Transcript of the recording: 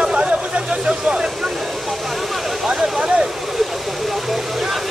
Allez, vous êtes deux joueurs. Allez, allez.